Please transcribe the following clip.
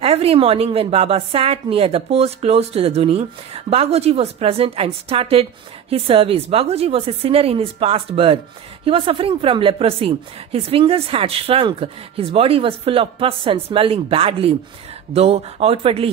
Every morning when Baba sat near the post close to the Duni, Bhagoji was present and started his service. Bhagoji was a sinner in his past birth. He was suffering from leprosy. His fingers had shrunk. His body was full of pus and smelling badly. Though outwardly